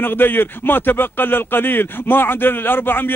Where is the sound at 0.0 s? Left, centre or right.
Left.